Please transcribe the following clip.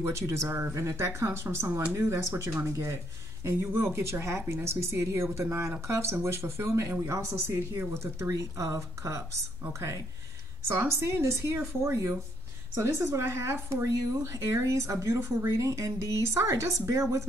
What you deserve. And if that comes from someone new, that's what you're going to get. And you will get your happiness. We see it here with the Nine of Cups and wish fulfillment. And we also see it here with the Three of Cups. Okay. So I'm seeing this here for you. So this is what I have for you, Aries, a beautiful reading indeed. Sorry, just bear with